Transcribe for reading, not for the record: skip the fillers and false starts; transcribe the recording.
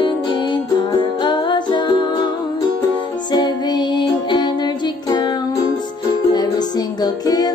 In our ozone. Saving energy counts. Every single kilo.